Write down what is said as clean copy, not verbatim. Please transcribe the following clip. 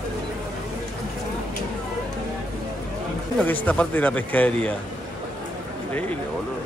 Lo que es esta parte de la pescadería. Increíble, boludo.